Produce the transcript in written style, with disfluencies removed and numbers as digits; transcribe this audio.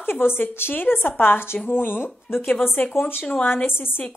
Que você tire essa parte ruim do que você continuar nesse ciclo.